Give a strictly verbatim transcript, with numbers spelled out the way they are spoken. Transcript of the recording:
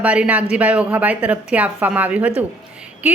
રબારી નાગજીભાઈ ઓઘાભાઈ તરફથી આપવામાં આવ્યું હતું.